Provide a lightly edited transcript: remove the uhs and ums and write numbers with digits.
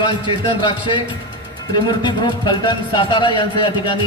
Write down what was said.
चेतन राक्षे, त्रिमूर्ती group, Phaltan, Satara यांचं या ठिकाणी.